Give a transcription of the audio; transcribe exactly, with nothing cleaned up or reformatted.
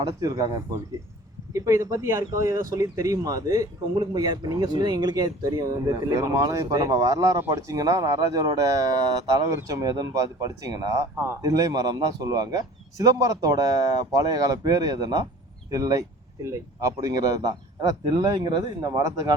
அடைச்சிருக்காங்க இப்போதைக்கு. இப்போ இதை பத்தி யாருக்காவது ஏதாவது சொல்லி தெரியுமா? அது இப்போ உங்களுக்கு இப்போ நீங்க சொல்லி தான் எங்களுக்கே அது தெரியும். இந்த தில்லை மரம். பெரும்பாலும் இப்போ நம்ம வரலாறை படிச்சீங்கன்னா, நடராஜரோட தலவிருட்சம் எதுன்னு பார்த்து படிச்சீங்கன்னா ஆ. தில்லை மரம் தான் சொல்லுவாங்க. சிதம்பரத்தோட பழைய கால பேர் எதுன்னா தில்லை தில்லை அப்படிங்கிறது தான். ஏன்னா தில்லைங்கிறது இந்த மரத்துக்கான.